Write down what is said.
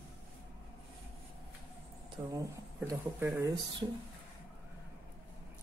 Então, o guarda-roupa é este.